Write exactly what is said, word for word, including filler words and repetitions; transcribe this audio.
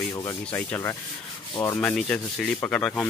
वही होगा, घिसाई चल रहा है। और मैं नीचे से सीढ़ी पकड़ रखा हूँ।